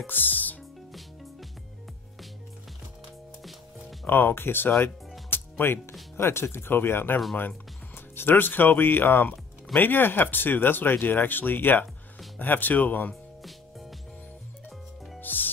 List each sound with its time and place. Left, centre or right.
0.0 s speech: left
4.0 s speech: left
5.3 s music: left
6.1 s speech: left
13.1 s music: centre
15.1 s music: left